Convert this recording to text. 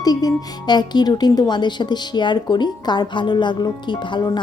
দিন একই রুটিন তোমাদের সাথে শেয়ার করি, কার ভালো লাগলো কি ভালো না।